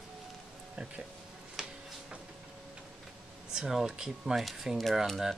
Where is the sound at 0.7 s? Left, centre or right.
Right.